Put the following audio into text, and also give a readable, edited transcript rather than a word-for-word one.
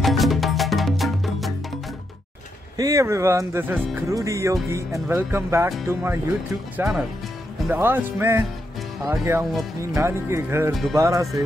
Hey everyone, this is Groody Yogi and welcome back to my YouTube channel. And आज मैं आ गया हूँ अपनी नानी के घर दोबारा से।